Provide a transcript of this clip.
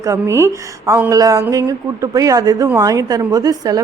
கம்மி. அவங்கள அங்கே இங்கே கூப்பிட்டு போய் அது இது வாங்கி தரும்போது செலவு.